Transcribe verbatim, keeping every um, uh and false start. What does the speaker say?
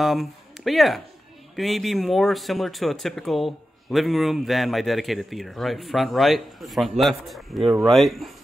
Um, but yeah, maybe more similar to a typical living room than my dedicated theater. All right, front right, front left, rear right.